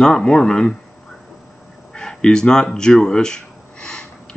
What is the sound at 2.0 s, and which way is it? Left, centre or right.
Speech, centre.